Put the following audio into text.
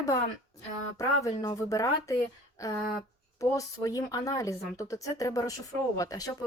Треба правильно вибирати по своїм аналізам, тобто це треба розшифровувати. А щоб